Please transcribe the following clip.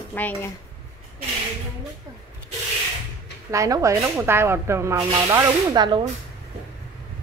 Men nha. Lai nút rồi, cái nút người ta màu đó đúng người ta luôn.